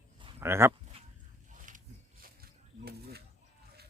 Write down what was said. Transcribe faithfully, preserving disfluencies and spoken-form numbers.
เอาละครับ